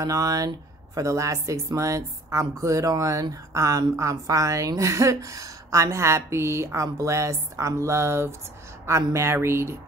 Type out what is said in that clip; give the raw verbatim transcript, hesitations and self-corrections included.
On for the last six months, I'm good on. I'm, I'm fine. I'm happy. I'm blessed. I'm loved. I'm married.